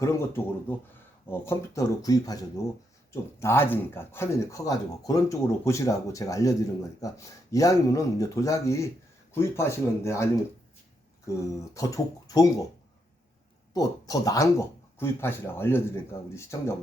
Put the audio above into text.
그런 것 쪽으로도 컴퓨터로 구입하셔도 좀 나아지니까 화면이 커가지고 그런 쪽으로 보시라고 제가 알려드리는 거니까, 이왕이면은 이제 도자기 구입하시는데 아니면 그 더 좋은 거 또 더 나은 거 구입하시라고 알려드리니까 우리 시청자분.